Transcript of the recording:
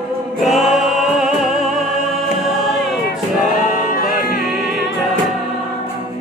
Kau cha mahima.